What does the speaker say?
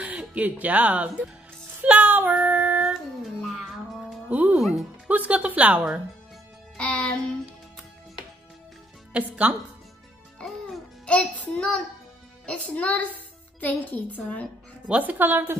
Good job. Flower. Flower. Ooh, who's got the flower? A skunk? It's not a stinky tongue. What's the color of the